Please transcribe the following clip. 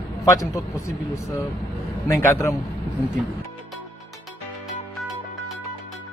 Facem tot posibilul să ne încadrăm în timp.